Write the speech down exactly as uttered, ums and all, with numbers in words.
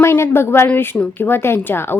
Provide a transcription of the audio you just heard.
महिन्यात भगवान विष्णू किंवा त्यांच्या.